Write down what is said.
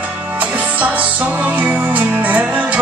If I saw you in heaven.